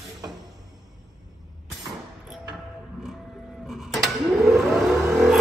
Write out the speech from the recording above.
(no speech)